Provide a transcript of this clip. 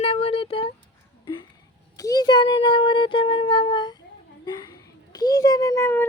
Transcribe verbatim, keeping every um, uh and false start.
না বলে তো, কি জানে না বলে তো আমার বাবা, কি জানে না বলে।